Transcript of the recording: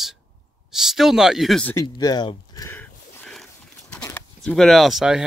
Still not using them. What else? I